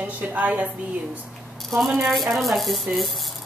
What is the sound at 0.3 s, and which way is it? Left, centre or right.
Speech, right.